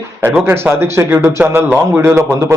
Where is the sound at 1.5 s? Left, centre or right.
Right.